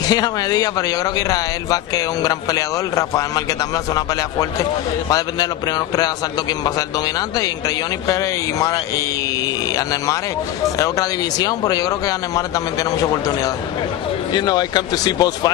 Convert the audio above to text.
Día me diga, pero yo creo que Israel Vázquez es un gran peleador, Rafael Márquez también hace una pelea fuerte. Va a depender de los primeros tres asaltos quién va a ser dominante, y entre Johnny Pérez y Abner Mares es otra división, pero yo creo que Abner Mares también tiene mucha oportunidad. I come to see both fighters.